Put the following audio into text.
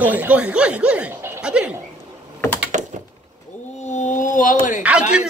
Go ahead, go ahead, go ahead, go ahead. I dare you. Ooh, I would have. I'll give you.